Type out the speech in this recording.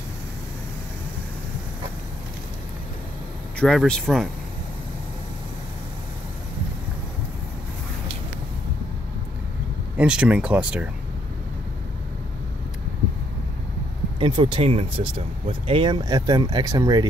Driver's front. Instrument cluster. Infotainment system with AM, FM, XM radio.